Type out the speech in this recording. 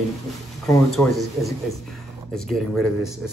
Chronotoys is getting rid of this.